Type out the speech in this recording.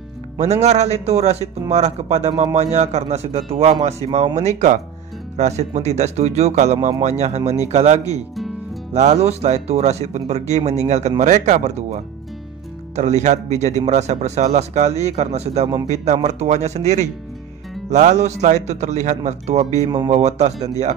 Mendengar hal itu, Rashid pun marah kepada mamanya karena sudah tua masih mau menikah. Rashid pun tidak setuju kalau mamanya menikah lagi. Lalu setelah itu Rashid pun pergi meninggalkan mereka berdua. Terlihat Bi jadi merasa bersalah sekali karena sudah memfitnah mertuanya sendiri. Lalu setelah itu terlihat mertua Bi membawa tas dan dia.